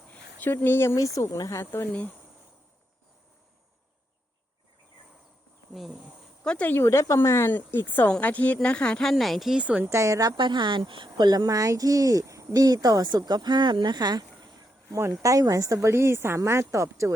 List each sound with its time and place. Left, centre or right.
0.1 s a sound: left
0.9 s speech: left
1.7 s a woman's voice: left
5.7 s speech: centre
6.4 s speech: centre
6.7 s a woman's voice: left; by 9.6 s centre
9.6 s a woman's voice: centre
9.9 s speech: right
10.3 s a woman's voice: right